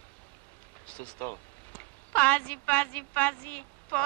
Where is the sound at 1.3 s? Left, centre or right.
Left.